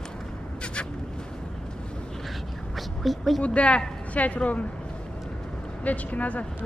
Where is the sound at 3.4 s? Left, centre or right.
Left.